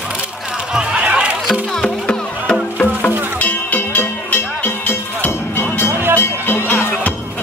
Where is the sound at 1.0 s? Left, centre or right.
Right.